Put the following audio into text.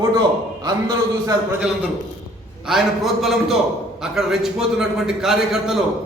Photo అందరూ చూశారు, ప్రజలందరూ. ఆయన ప్రోద్బలంతో అక్కడ రెచ్చిపోతున్నటువంటి కార్యకర్తలు.